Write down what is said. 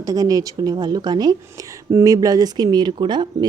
కొత్తగా నేర్చుకునే వాళ్ళు కానీ మీ బ్లౌజెస్కి మీరు కూడా.